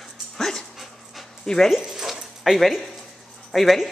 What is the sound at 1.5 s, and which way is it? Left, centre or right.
Speech, centre.